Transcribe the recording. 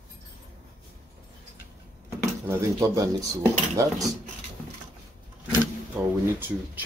And I think Topband needs to work on that. Or we need to